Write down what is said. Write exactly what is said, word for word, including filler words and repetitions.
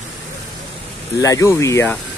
La lluvia.